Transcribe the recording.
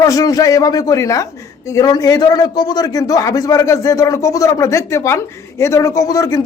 প্রশংসা এভাবে করি না, কারণ এই ধরনের কবুতর কিন্তু হাফিজ ভাইয়ের কাছে যে ধরনের কবুতর আপনারা দেখতে পান, এই ধরনের কবুতর কিন্তু।